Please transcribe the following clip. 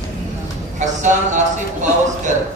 Hassan Asif Pawaskar.